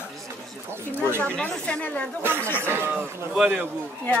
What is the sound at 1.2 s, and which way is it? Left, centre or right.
Speech, centre.